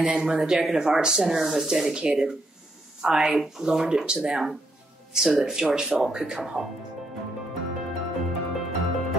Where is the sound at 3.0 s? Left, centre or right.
Centre.